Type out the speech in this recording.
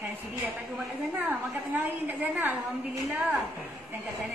Kan sudi datang ke rumah Kak Zana, makan tengah hari dengan Kak Zana. Alhamdulillah. Dan Kak Zana.